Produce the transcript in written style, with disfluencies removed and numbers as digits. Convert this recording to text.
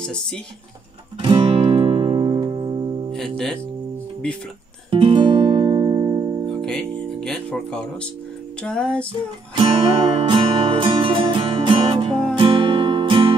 A C and then B flat. Okay, again for chorus. Try so hard.